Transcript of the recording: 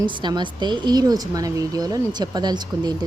Friends నమస్తే. ఈరోజు మన వీడియోలో నేను చెప్పదలుచుకుంది ఏంటి?